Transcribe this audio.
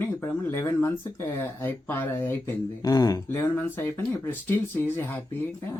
ఇప్పుడు 11 మంత్స్ అయిపోయింది. 11 మంత్స్ అయిపోయింది. ఇప్పుడు stills easy happy.